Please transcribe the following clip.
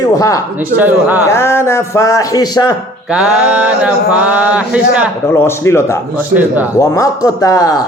উহা। নিশ্চয় উহা। কানা ফাহিশা। কানা ফাহিশা। ওটা হলো অশ্লীলতা। অশ্লীলতা। ওয়া মাকতা।